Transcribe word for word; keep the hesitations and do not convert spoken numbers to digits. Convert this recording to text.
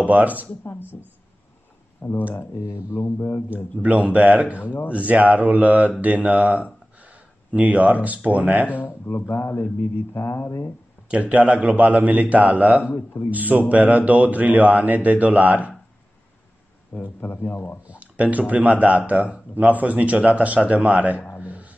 Roberts. Defenses. Allora, eh, Bloomberg, Bloomberg, ziarul uh, din uh, New York, spune: globale militare cheltuiala globală militară superă două trilioane de dolari eh, per la prima volta. Pentru prima dată. Nu a fost niciodată așa de mare.